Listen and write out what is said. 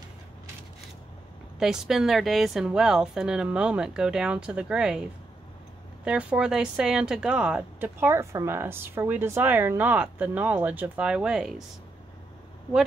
They spend their days in wealth, and in a moment go down to the grave. Therefore they say unto God, Depart from us, for we desire not the knowledge of thy ways. What